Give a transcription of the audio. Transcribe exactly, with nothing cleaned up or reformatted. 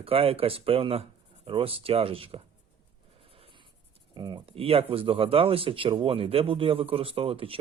Така якась певна розтяжечка. От. І як ви здогадалися, червоний де буду я використовувати?